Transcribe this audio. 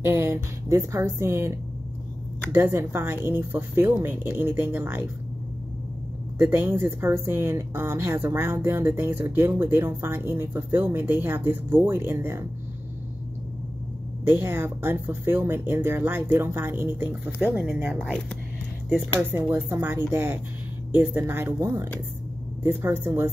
And this person doesn't find any fulfillment in anything in life. The things this person has around them, the things they're dealing with, they don't find any fulfillment. They have this void in them. They have unfulfillment in their life. They don't find anything fulfilling in their life. This person was somebody that is the Knight of Wands. This person was